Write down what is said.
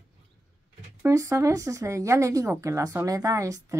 Pues a veces ya le digo que la soledad es